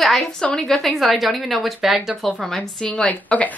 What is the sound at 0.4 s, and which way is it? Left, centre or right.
A woman's voice, centre.